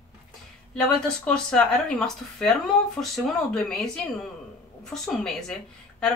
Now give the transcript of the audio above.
La volta scorsa ero rimasto fermo forse 1 o 2 mesi, forse un mese. Ero